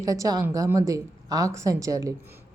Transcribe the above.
प्रत्येकाच्या अंगामध्ये आग संचारली.